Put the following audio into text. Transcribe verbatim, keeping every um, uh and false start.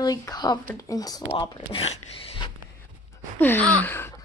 Covered in slobber.